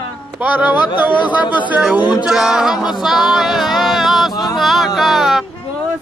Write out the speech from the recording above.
पर्वत वो सबसे ऊंचा, हम साए हैं आसमां का।